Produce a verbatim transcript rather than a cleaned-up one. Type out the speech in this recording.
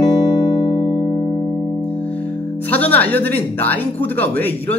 사전에 알려드린 나인 코드가 왜 이런